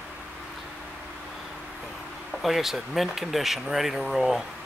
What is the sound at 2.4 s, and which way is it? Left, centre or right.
Speech, centre.